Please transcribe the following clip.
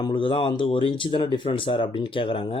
நம்மளுக்கு தான் வந்து 1 இன்ச்சு தானே டிஃப்ரென்ஸ் சார் அப்படின்னு கேட்குறாங்க.